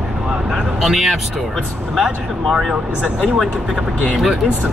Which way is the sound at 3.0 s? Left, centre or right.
Right.